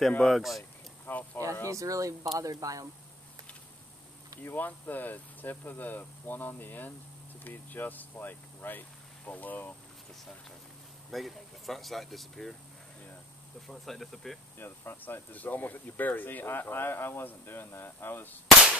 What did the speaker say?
Them bugs. Like, how far up? Yeah, he's really bothered by them. You want the tip of the one on the end to be just like right below the center. Make it the front sight disappear. Yeah. The front sight disappear? Yeah, the front sight disappear. Just almost you bury it. See, I wasn't doing that. I was.